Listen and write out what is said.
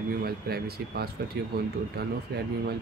Mobile privacy password to your phone. To turn off Redmi Mobile.